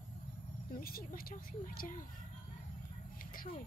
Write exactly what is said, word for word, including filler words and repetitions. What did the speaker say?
នេះស៊ីបោះចោលស៊ីបោះចោលខោ។